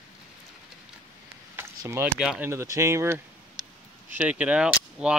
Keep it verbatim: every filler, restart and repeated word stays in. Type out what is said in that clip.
Some mud got into the chamber. Shake it out, lock.